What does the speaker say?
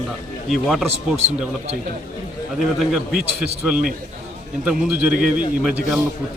ఈ water స్పోర్ట్స్ని develop చేయటం, అదేవిధంగా బీచ్ ఫెస్టివల్ని ఇంతకుముందు జరిగేవి ఈ మధ్యకాలంలో పూర్తి.